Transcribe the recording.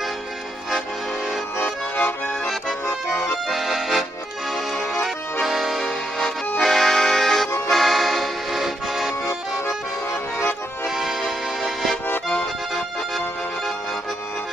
(no speech)